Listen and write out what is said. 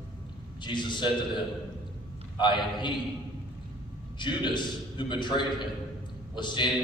Jesus said to them, "I am he." Judas, who betrayed him, was standing